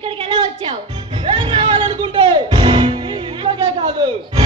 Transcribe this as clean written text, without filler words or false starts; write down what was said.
ఇక్కడికి ఎలా వచ్చావు? ఏం కావాలనుకుంటే ఈ ఇంట్లోకే కాదు.